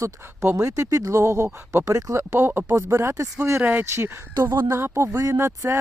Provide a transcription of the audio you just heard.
Помити підлогу, позбирати свої речі, то вона повинна це.